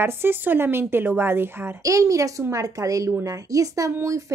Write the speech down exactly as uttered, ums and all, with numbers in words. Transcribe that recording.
Solamente lo va a dejar. Él mira su marca de luna y está muy feliz.